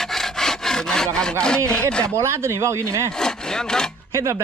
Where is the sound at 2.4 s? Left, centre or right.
Right.